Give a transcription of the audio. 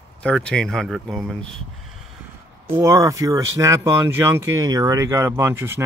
1300 lumens. Or if you're a Snap-on junkie and you already got a bunch of